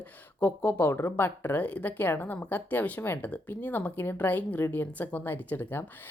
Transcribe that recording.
Cocoa powder, butter, ഇതൊക്കെയാണ് നമുക്ക് അത്യാവശ്യം വേണ്ടത്. പിന്നെ നമുക്കിനി ഡ്രൈ ഇൻഗ്രീഡിയൻസ് ഒക്കെ ഒന്ന് അരിച്ചെടുക്കാം.